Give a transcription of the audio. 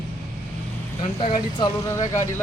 घंटागाडी चालवणाऱ्या गाडीला.